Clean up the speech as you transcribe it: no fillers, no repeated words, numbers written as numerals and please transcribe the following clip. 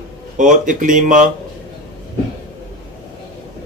और इकलीमा।